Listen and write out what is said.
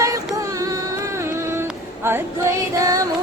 അദ്വൈതമു.